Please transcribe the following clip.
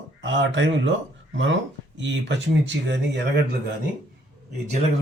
ఆ టైంలో మనం ఈ పచ్చిమిర్చి కానీ ఎర్రగడ్డలు కానీ ఈ జీలకర్ర.